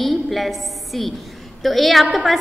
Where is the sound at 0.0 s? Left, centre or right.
Centre.